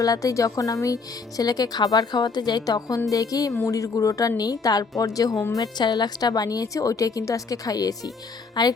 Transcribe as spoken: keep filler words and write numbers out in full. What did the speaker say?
বেলাতেই যখন আমি ছেলেকে খাবার খাওয়াতে যাই তখন দেখি মুড়ির গুঁড়োটা নেই। তারপর যে হোমমেড স্যারেলাক্সটা বানিয়েছি ওইটাই কিন্তু আজকে খাইয়েছি। আর।